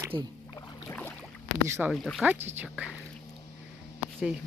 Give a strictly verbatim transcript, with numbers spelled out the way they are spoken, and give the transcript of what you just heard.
Ти. Підійшла ось до качечок. Це їх.